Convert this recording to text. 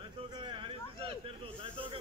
Дай дълга, бе, аре излиза, Терзо, дай дълга.